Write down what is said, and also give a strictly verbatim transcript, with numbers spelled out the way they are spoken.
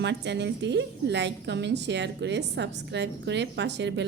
আমার চ্যানেলটি like, comment, share করে সাবস্ক্রাইব করে পাশের বেল।